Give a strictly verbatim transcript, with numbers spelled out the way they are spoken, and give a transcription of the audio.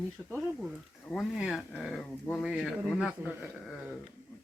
Раніше теж були? Вони е, були у нас е, е,